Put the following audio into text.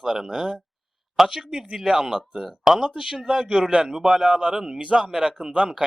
Açık bir dille anlattı. Anlatışında görülen mübalağaların mizah merakından